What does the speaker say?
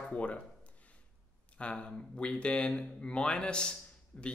Water. We then minus the